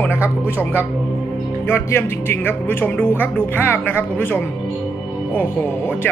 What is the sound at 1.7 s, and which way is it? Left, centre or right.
Speech, left.